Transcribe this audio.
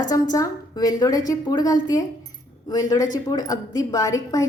चमचा वेलदोड्याची पूड घालते. वेलदोड्याची पूड अगदी बारीक पाहिजे.